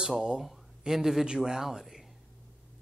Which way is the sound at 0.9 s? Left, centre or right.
Centre.